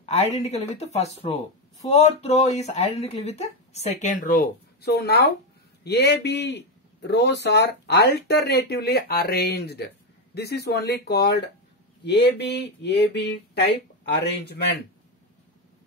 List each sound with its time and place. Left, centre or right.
0.0 s a man's voice: left